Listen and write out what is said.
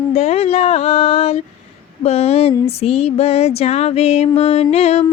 નંદલાલ, બંસી બજાવે મન.